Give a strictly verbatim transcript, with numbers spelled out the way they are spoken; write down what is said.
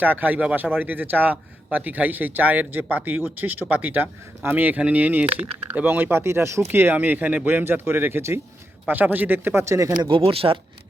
চা খাই বা বাসা বাড়িতে যে চা পাতি খাই, সেই চায়ের যে পাতি, উচ্ছিষ্ট পাতিটা আমি এখানে নিয়ে নিয়েছি এবং ওই পাতিটা শুকিয়ে আমি এখানে বয়ামজাত করে রেখেছি। পাশাপাশি দেখতে পাচ্ছেন এখানে গোবর সার।